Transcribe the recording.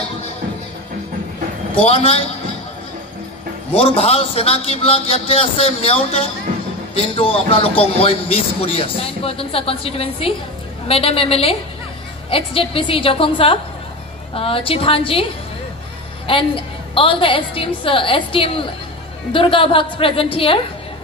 কোৱা নাই। মোৰ ভাল চিনাকিবিলাক ইয়াতে আছে মিয়াওতে, কিন্তু আপোনালোকক মই মিছ কৰি আছো। Bordumsa constituency, Madam MLA, ex-ZPC Jokong Saab, Chithanji, and all the esteemed Durga Bhakts present here.